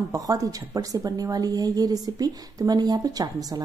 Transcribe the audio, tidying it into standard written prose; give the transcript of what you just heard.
बहुत ही झटपट से बनने वाली है ये रेसिपी। तो मैंने यहाँ पे चाट मसाला।